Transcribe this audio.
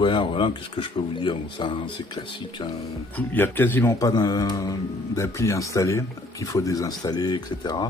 Voilà, qu'est-ce que je peux vous dire? Ça, c'est classique. Hein. Il n'y a quasiment pas d'appli installée qu'il faut désinstaller, etc.